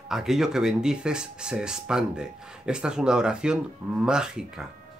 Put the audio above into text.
Aquello que bendices se expande. Esta es una oración mágica.